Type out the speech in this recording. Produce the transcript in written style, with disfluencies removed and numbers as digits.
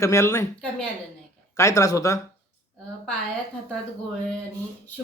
कमी आलं नाही? कमी आलं नाही. काय त्रास होता? पायात, हातात गोळे आणि.